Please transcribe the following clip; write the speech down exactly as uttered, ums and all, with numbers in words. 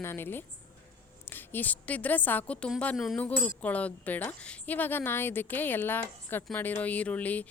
ನಾನಿಲ್ಲಿ. ಇಷ್ಟಿದ್ರೆ ಸಾಕು, ತುಂಬ ನುಣ್ಣಗೂ ರುಬ್ಕೊಳ್ಳೋದು ಬೇಡ. ಇವಾಗ ನಾ ಇದಕ್ಕೆ ಎಲ್ಲ ಕಟ್ ಮಾಡಿರೋ ಈರುಳ್ಳಿ.